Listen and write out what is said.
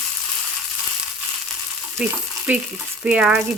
Crispy ಕ್ರಿಸ್ಪಿಯಾಗಿ.